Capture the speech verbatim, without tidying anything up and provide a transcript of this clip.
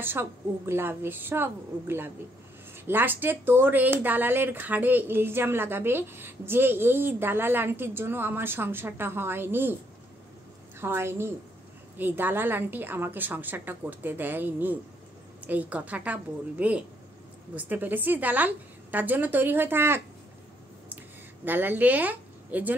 সব উগলাবে, সব উগলাবে। লাস্টে তোর এই দালালের ঘাড়ে ইলজাম লাগাবে যে এই দালাল আন্টির জন্য আমার সংসারটা হয়নি, হয়নি, এই দালাল আন্টি আমাকে সংসারটা করতে দেয়নি, এই কথাটা বলবে। বুঝতে পেরেছিস দালাল? তার জন্য তৈরি হয়ে থাক দালাল রে, এর জন্য।